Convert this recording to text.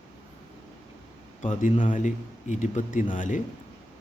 14 24.